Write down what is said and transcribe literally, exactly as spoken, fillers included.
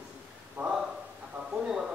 Bahwa apapun yang Bapak